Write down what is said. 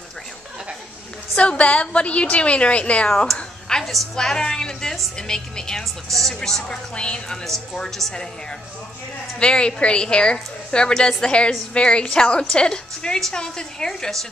With right now. Okay. So Bev, what are you doing right now? I'm just flat ironing this and making the ends look super, super clean on this gorgeous head of hair. It's very pretty hair. Whoever does the hair is very talented. It's a very talented hairdresser.